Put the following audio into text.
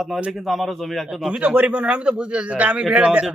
নাহলে কিন্তু আমারও জমি একদম তুমি তো গরিব মানুষ, আমি তো বুঝতে পারছি। তা আমি একটু আমাদের।